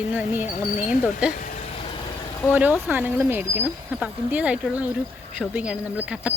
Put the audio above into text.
ഇന്ന് ഇനി ഒന്നേം തൊട്ട് ഓരോ സാധനങ്ങളും മേടിക്കണം. അപ്പോൾ അതിന്റേതായിട്ടുള്ള ഒരു ഷോപ്പിങ്ങാണ് നമ്മൾ.